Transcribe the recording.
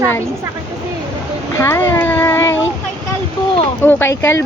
Sabi niya sa akin kasi, Hi! Kay Kalbo. Oh, kay Kalbo.